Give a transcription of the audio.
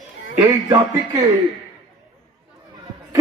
এই জাতিকে।